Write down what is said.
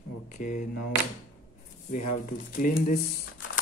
Okay, now we have to clean this.